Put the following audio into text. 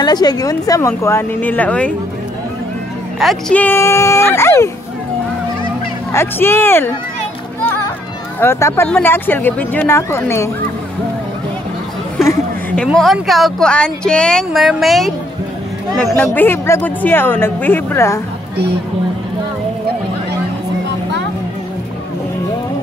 Ala siya giunsa man ko ani nila oy. Axel! Ay! Axel! Oh, tapad mo ni Axel, gi-video na ako ni. Himuon ka og kuan, Cheng, mermaid. Nagbihib ra gud siya oh, nagbihib ra.